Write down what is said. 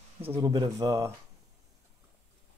There's a little bit of